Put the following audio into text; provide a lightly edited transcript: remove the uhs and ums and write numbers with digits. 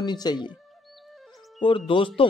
होनी चाहिए। और दोस्तों,